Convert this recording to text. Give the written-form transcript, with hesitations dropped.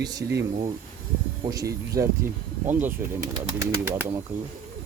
Sileyim, o şeyi düzelteyim. Onu da söylemiyorlar dediğim gibi adam akıllı.